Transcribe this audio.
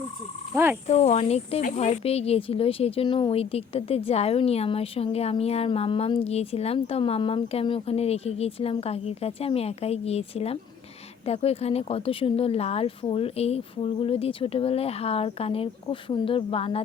তো অনেকটাই ভয় পেয়ে গিয়েছিলো, সেই জন্য ওই দিকটাতে যায়ও নি আমার সঙ্গে। আমি আর মাম্মাম গিয়েছিলাম, তো মাম্মামকে আমি ওখানে রেখে গিয়েছিলাম কাকির কাছে, আমি একাই গিয়েছিলাম। দেখো এখানে কত সুন্দর লাল ফুল, এই ফুলগুলো দিয়ে ছোটোবেলায় হার কানের খুব সুন্দর বানা।